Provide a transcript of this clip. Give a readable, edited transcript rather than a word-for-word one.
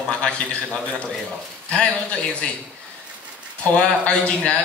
มาภาคินนี่คือเล่าเรื่องตัวเองเหรอ ใช่เรื่องตัวเองสิ เพราะว่าเอาจริงๆนะ